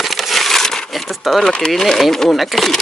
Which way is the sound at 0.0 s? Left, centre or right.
Centre.